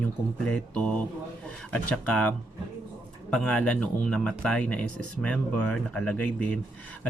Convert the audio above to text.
Yung kumpleto at saka pangalan noong namatay na SS member nakalagay din. At